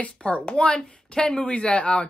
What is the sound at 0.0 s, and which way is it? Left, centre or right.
Speech, left.